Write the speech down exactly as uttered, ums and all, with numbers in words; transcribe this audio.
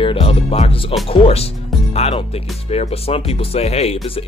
To other boxers? Of course, I don't think it's fair, but some people say, hey, if it's an